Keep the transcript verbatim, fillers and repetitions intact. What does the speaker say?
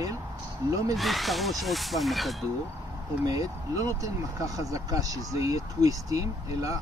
לא מזיז את הראש עוד פעם הכדור, עומד, לא נותן מכה חזקה שזה יהיה טוויסטים, אלא.